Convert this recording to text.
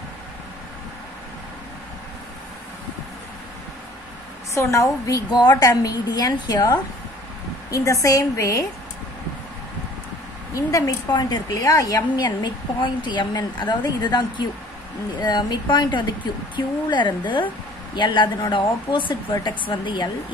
So now we got a median here. In the same way, இந்த mid point இருக்கு இல்லையா, MN, mid point MN, அதாவது இதுதான் Q, mid point வந்து Q, Qல இருந்து L, அதனோட ஆப்போசிட் வெர்டெக்ஸ் வந்து L.